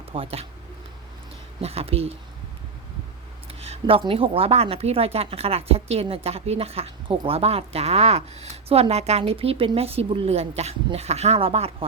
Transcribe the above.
พอจ้ะ นะคะพี่ ดอกนี้600 บาทนะพี่รอยจานอักขระชัดเจนนะจ๊ะพี่นะคะ600 บาทจ้า ส่วนรายการนี้พี่เป็นแม่ชีบุญเรือนจ้ะนะคะ500 บาทพอ